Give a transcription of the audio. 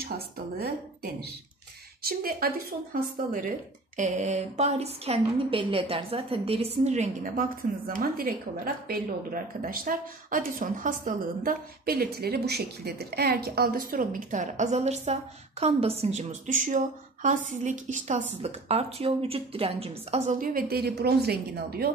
Hastalığı denir. Şimdi Addison hastaları bariz kendini belli eder. Zaten derisinin rengine baktığınız zaman direkt olarak belli olur arkadaşlar. Addison hastalığında belirtileri bu şekildedir. Eğer ki aldosteron miktarı azalırsa kan basıncımız düşüyor, halsizlik, iştahsızlık artıyor, vücut direncimiz azalıyor ve deri bronz rengini alıyor.